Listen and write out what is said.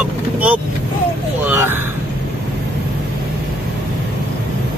Op. Wah.